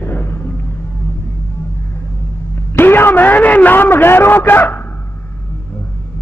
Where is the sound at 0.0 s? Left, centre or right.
Left.